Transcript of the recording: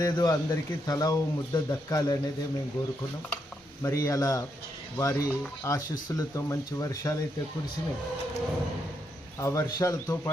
లేదు, అందరికీ తలా ఓ ముద్ద దక్కాలి అనేది మేము కోరుకున్నాం. మరి అలా వారి ఆశీస్సులతో మంచి వర్షాలు అయితే కురిసినాయి. ఆ వర్షాలతో.